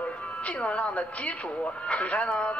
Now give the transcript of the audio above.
技能上的基础，你才能。